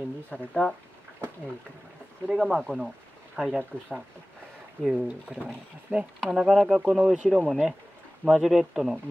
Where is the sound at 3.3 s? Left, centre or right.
Centre.